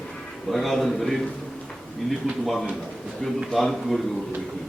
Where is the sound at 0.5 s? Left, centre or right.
Centre.